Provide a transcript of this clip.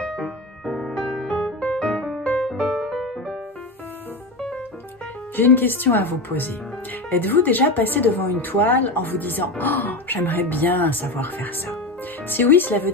J'ai une question à vous poser. Êtes-vous déjà passé devant une toile en vous disant « Oh, j'aimerais bien savoir faire ça » ? Si oui, cela veut